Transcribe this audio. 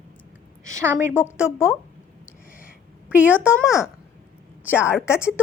স্বামীর বক্তব্য, প্রিয়তমা, যার কাছে।